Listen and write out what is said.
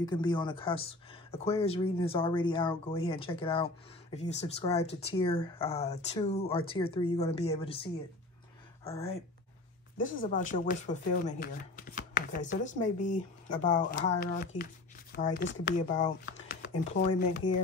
You can be on a cusp. Aquarius reading is already out. Go ahead and check it out. If you subscribe to tier 2 or tier 3, you're going to be able to see it. All right. This is about your wish fulfillment here. Okay, so this may be about a hierarchy. All right, this could be about employment here.